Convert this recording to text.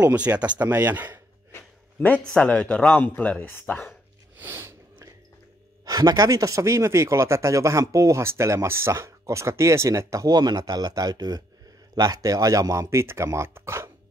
Kuulumisia tästä meidän metsälöytö-Ramblerista. Mä kävin tuossa viime viikolla tätä jo vähän puuhastelemassa, koska tiesin, että huomenna tällä täytyy lähteä ajamaan pitkä matka.